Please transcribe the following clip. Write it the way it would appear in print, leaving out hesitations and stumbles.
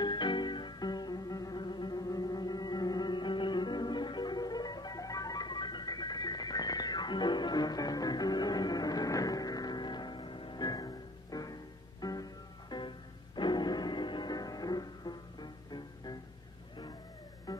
(no speech)